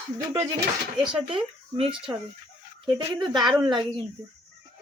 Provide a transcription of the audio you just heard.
দুটো জিনিস এর সাথে মিক্সড হবে, খেতে কিন্তু দারুণ লাগে কিন্তু।